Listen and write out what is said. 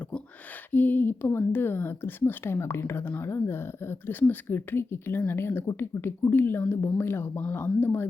இருக்கும். இப்போ வந்து கிறிஸ்மஸ் டைம் அப்படின்றதுனால அந்த கிறிஸ்மஸ்க்கு ட்ரீக்கு கீழே நிறைய அந்த குட்டி குட்டி குடிலில் வந்து பொம்மையெல்லாம் வைப்பாங்கள்ல, அந்த மாதிரி.